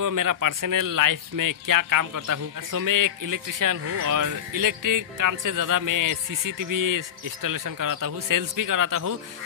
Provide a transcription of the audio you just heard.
मेरा personal life में क्या काम करता हूँ, सो मैं एक इलेक्ट्रिशियन हूँ और इलेक्ट्रिक काम से ज़्यादा मैं सीसीटीवी इंस्टॉलेशन कराता हूँ, सेल्स भी कराता हूँ।